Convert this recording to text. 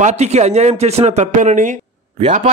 పార్టీకి అన్యాయం చేసినా తప్పేనని, వ్యాపార